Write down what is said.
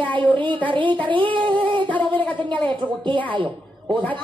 haiu, Rita, Rita, Rita, non vidi ca sugnu elettricu, chi haiu? U sacciu.